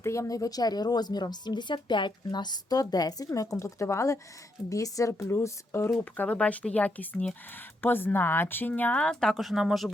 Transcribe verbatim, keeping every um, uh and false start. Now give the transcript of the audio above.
Таємної вечері розміром сімдесят п'ять на сто десять ми комплектували бісер плюс рубка. Ви бачите якісні позначення. Також вона може